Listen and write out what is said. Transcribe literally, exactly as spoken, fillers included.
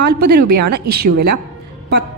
നാൽപ്പത് രൂപയാണ് ഇഷ്യൂ വില. പത്ത്.